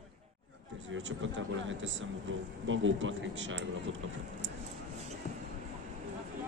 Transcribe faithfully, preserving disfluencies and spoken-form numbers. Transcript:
Pénzügyi csapatából a hetes számú Bagó Patrik sárga lapot kapott.